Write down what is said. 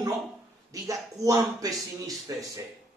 Uno diga cuán pesimista es él.